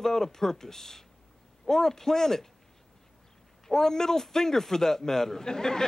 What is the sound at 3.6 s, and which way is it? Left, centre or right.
Speech, centre.